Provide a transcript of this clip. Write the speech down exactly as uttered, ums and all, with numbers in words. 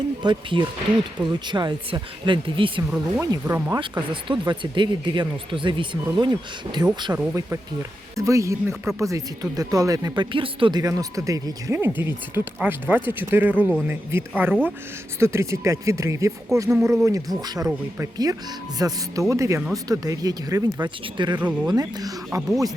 Папір тут, виходить, гляньте, вісім рулонів, ромашка за сто двадцять дев'ять дев'яносто. За вісім рулонів трьохшаровий папір. З вигідних пропозицій тут, де туалетний папір сто дев'яносто дев'ять гривень, дивіться, тут аж двадцять чотири рулони від Аро, сто тридцять п'ять відривів в кожному рулоні, двохшаровий папір за сто дев'яносто дев'ять гривень, двадцять чотири рулони. Або ось